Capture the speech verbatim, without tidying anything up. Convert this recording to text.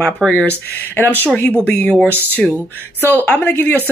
My prayers, and I'm sure he will be yours too. So I'm gonna give you a